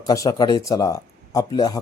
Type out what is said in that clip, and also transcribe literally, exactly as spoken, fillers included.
प्रकाशाकडे चला, आपल्या.